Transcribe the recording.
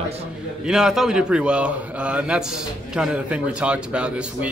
You know, I thought we did pretty well, and that's kind of the thing we talked about this week.